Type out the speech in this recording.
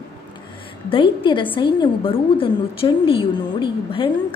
ದೈತ್ಯರ ಸೈನ್ಯವು ಬರುವುದನ್ನು ಚಂಡಿಯು ನೋಡಿ ಭಯಂಕರ.